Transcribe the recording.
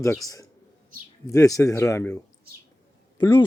Дакс 10 грамів. Плюс.